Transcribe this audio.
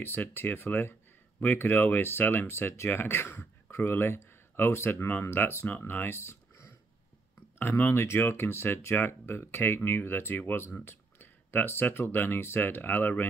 Said tearfully. "We could always sell him," said Jack, cruelly. "Oh," said Mum, "that's not nice." "I'm only joking," said Jack, but Kate knew that he wasn't. "That's settled then," he said. "I'll arrange.